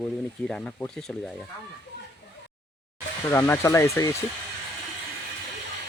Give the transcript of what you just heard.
বৌদিমণি কী রান্না করছে, চলে যাওয়া যাক। তো রান্না চালা এসে গেছি।